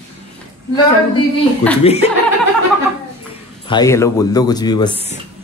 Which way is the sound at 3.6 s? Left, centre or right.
Centre.